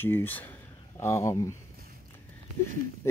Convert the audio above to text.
Issues. They